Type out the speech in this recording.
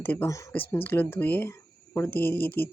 দেবো। কিশমিশগুলো ধুয়ে উপর দিয়ে দিয়ে দিচ্ছি।